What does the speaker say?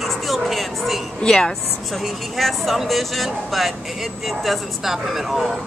He still can see. Yes. So he has some vision, but it doesn't stop him at all.